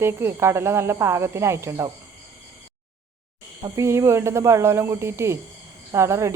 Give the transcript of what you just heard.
കടല നല്ല പാകത്തിനായിട്ടുണ്ടാവും. അപ്പോൾ ഇനി വേണ്ടുന്ന വെള്ളമെല്ലാം കൂട്ടിയിട്ട് അവിടെ റെഡി.